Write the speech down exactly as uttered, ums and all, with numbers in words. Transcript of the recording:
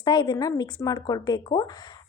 ಇದನ್ನು ಮಿಕ್ಸ್ ಮಾಡ್ಕೊಳ್ಬೇಕು.